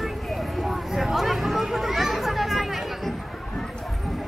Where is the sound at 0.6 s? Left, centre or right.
Centre.